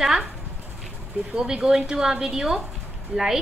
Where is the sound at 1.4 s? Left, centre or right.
Centre.